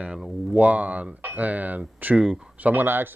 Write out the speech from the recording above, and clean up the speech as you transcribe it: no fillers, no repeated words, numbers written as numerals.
And 1 and 2. So I'm going to